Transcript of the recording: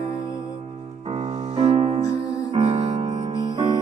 ভাঙা মনে।